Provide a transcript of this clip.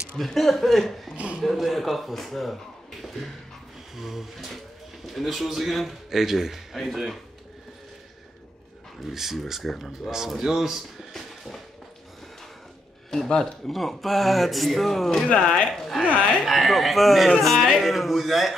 A couple stuff. Initials again? AJ. AJ. Let me see what's going on. This one. Yours? Not bad. Not bad still. Right. Not bad.